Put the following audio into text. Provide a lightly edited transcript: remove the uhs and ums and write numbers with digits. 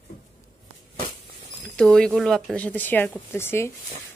তো ওইগুলো আপনাদের সাথে শেয়ার করতেছি।